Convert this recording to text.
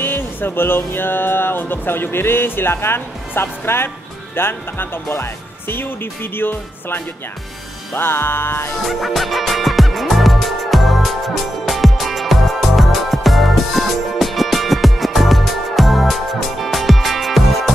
Sebelumnya untuk saya unjuk diri, silakan subscribe dan tekan tombol like. See you di video selanjutnya. Bye.